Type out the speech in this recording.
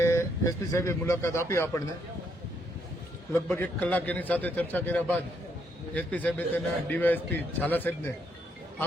SP સાહેબે મુલાકાત આપી આપણને. લગભગ એક કલાક એની સાથે ચર્ચા કર્યા બાદ એસપી સાહેબે તેના ડીવાયએસપી ઝાલા સાહેબને.